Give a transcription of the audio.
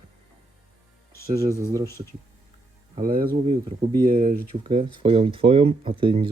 Szczerze zazdroszczę ci. Ale ja złowię jutro. Pobiję życiówkę swoją i twoją, a ty nie.